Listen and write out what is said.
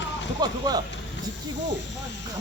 그거야. 지키고.